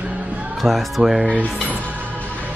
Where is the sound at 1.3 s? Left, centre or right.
Right.